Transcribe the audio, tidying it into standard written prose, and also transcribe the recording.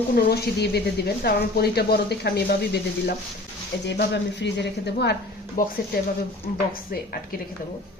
কোনো রশি দিয়ে বেঁধে দিবেন। তাও আমি পলিটা বড় দেখে আমি এভাবেই বেঁধে দিলাম। এই যে এভাবে আমি ফ্রিজে রেখে দেবো, আর বক্সেরটা এভাবে বক্সে আটকে রেখে দেবো।